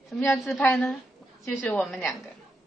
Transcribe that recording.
什么叫自拍呢？就是我们两个。